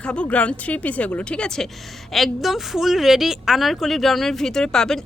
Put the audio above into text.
দেখাবো ground 3 piece এগুলো, ঠিক আছে? একদম ফুল রেডি আনারকলি গ্রাউন্ডের ভিতরে পাবেন।